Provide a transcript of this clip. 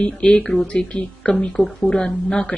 एक रोज़े की कमी को पूरा ना कर।